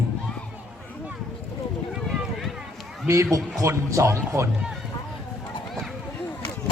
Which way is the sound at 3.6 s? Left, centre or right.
Right.